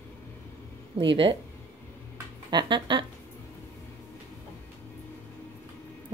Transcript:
Leave it.